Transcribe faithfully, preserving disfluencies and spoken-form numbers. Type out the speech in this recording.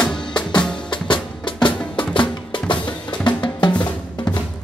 (no speech)